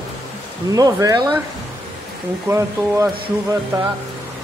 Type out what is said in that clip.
Novela, enquanto a chuva tá.